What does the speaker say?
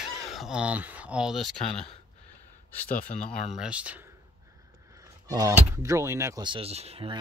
All this kind of stuff in the armrest. Girly necklaces around.